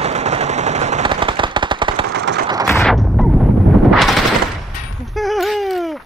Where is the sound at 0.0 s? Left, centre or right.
Centre.